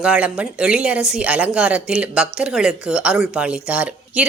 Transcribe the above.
அங்காளம்மன் எழிலரசி அலங்காரத்தில் பக்தர்களுக்கு அருள் பாலித்தார்.